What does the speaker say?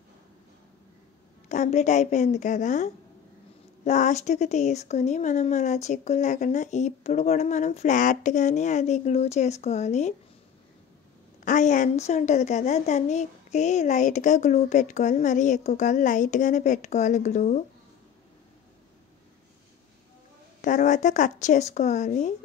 Complete అయిపోయింది కదా. లాస్ట్కి తీసుకుని మనం అలా చిక్కులు లేకుండా ఇప్పుడు కూడా మనం ఫ్లాట్గానే అది గ్లూ చేసుకోవాలి. ఆ ఎండ్స్ ఉంటుంది కదా, దానికి లైట్గా గ్లూ పెట్టుకోవాలి, మరీ ఎక్కువ కాదు, లైట్గానే పెట్టుకోవాలి గ్లూ. తర్వాత కట్ చేసుకోవాలి.